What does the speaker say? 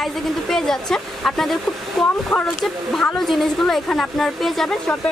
প্রাইসে কিন্তু পেয়ে যাচ্ছেন। আপনাদের খুব কম খরচে ভালো জিনিসগুলো এখানে আপনারা পেয়ে যাবেন। শপের।